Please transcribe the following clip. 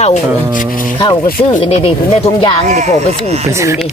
ເຂົ້າກໍຊື້ນີ້ເດ້ ໃນຖົງຢາງນີ້ ພໍ່ໄປຊື້ກິນນີ້ເດ້.